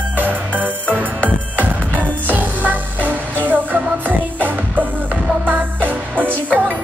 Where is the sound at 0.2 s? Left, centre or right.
Right.